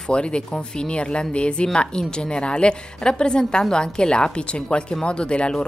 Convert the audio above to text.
Fuori dei confini irlandesi, ma in generale rappresentando anche l'apice in qualche modo della loro